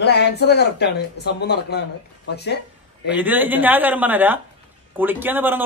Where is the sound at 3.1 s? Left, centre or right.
Centre.